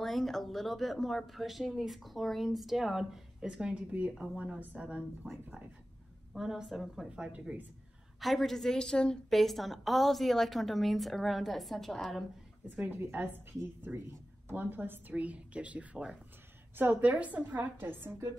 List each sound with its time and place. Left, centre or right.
0.0 s a woman's voice: centre
5.2 s a woman's voice: centre
7.1 s a woman's voice: centre
8.2 s a woman's voice: centre
12.6 s a woman's voice: right